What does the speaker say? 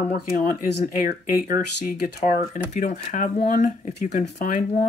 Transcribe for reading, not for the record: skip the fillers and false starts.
I'm working on is an Aiersi guitar, and if you don't have one, if you can find one,